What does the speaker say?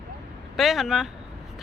เป้หันมา